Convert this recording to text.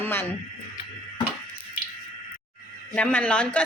ำมันร้อนก็